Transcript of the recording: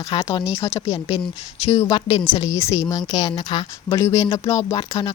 นะคะ ตอนนี้เขาจะเปลี่ยนเป็นชื่อวัดเด่นสลีศรีเมืองแกนนะคะ บริเวณรอบๆวัดเขานะ